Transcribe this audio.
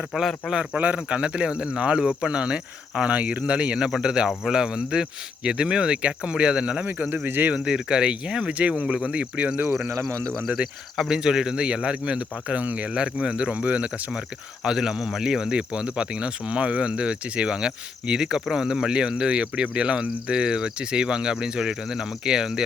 பலார் பலார் பலார்னு கன்னத்திலே வந்து 4 வைப்பேன் நான். ஆனால் இருந்தாலும் என்ன பண்ணுறது, அவ்வளோ வந்து எதுவுமே வந்து கேட்க முடியாத நிலைமைக்கு வந்து விஜய் வந்து இருக்கார். ஏன் விஜய் உங்களுக்கு வந்து இப்படி வந்து ஒரு நிலைமை வந்து வந்தது அப்படின்னு சொல்லிட்டு வந்து எல்லாருக்குமே வந்து பார்க்குறவங்க எல்லாருக்குமே வந்து ரொம்பவே வந்து கஷ்டமாக இருக்குது. அதுவும் இல்லாமல் மல்லியை வந்து இப்போ வந்து பார்த்திங்கன்னா சும்மாவே வந்து வச்சு செய்வாங்க. இதுக்கப்புறம் வந்து மல்லியை வந்து எப்படி எப்படியெல்லாம் வந்து வச்சு செய்வாங்க அப்படின்னு சொல்லிட்டு வந்து நமக்கே வந்து.